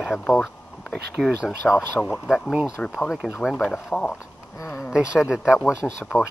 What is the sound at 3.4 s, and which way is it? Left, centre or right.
Speech, centre.